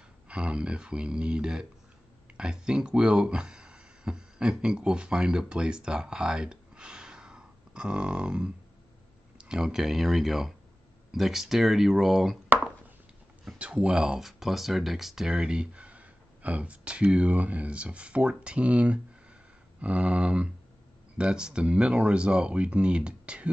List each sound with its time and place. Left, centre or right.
0.3 s speech: right; by 12.4 s centre
13.6 s speech: right
14.2 s speech: centre
15.3 s speech: right